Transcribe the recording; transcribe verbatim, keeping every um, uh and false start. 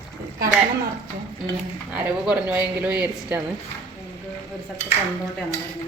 കഷ്ണം നിറച്ചു. ഉം, അരവ് കുറഞ്ഞു പോയെങ്കിലും വിചാരിച്ചിട്ടാണ്. നമുക്ക് ഒരു സ്ഥലത്ത് കൊണ്ടോണ്ടാണ്.